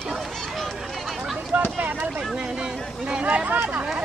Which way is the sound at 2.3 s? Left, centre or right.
Right.